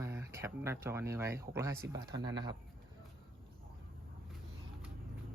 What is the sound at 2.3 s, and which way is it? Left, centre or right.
Speech, centre.